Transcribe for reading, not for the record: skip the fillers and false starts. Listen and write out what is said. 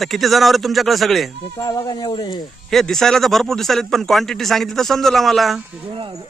तर किती जनावर तुमच्याकडे सगळे? हे काय बघा ना एवढे हे. हे दिसायला तर भरपूर दिसायलेत, पण क्वांटिटी सांगितली तर समजेल आम्हाला. हे दोन.